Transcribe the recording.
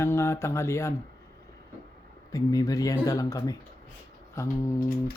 Ng tanghalian. Nagmimerienda lang kami. Ang